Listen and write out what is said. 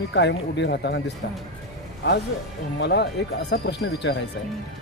कायम उभे राहताना दिसता. आज मला एक असा प्रश्न विचारायचा आहे.